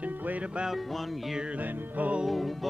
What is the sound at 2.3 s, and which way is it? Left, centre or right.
Music, centre.